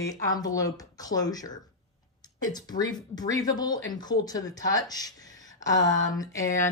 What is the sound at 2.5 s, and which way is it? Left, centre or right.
Speech, centre.